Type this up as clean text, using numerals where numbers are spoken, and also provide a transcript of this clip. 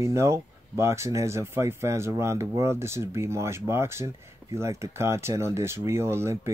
Know, boxing heads and fight fans around the world, this is B Marsh Boxing. If you like the content on this Rio Olympic